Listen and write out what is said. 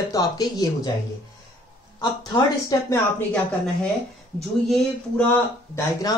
तो आपके ये हो जाएंगे। अब थर्ड स्टेप में आपने क्या करना है, जो ये पूरा डायग्राम।